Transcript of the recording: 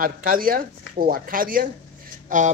Arcadia o Acadia.